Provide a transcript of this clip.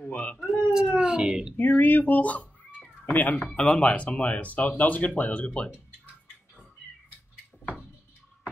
Shit. You're evil. I mean, I'm unbiased. I'm biased. That was a good play. That was a good play.